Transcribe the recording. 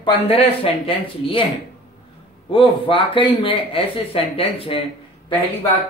15 sentence लिए हैं, वो वाकई में ऐसे सेंटेंस हैं। पहली बात।